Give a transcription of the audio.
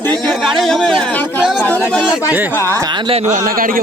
ఏ, కాన్లే నువ్వు అన్న కాడికి.